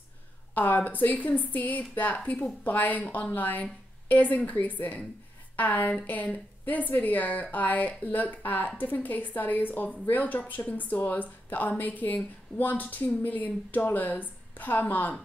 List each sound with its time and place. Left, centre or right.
0.6 s speech: left